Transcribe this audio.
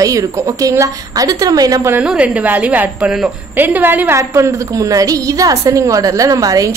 இருக்கும். ஓகேங்களா? அடுத்து நம்ம என்ன பண்ணணும்? ரெண்டு வேல்யூ ஆட் பண்ணணும். ரெண்டு வேல்யூ ஆட் பண்ணுறதுக்கு முன்னாடி இதை அசெண்டிங் ஆர்டரில் நம்ம அரேஞ்ச்.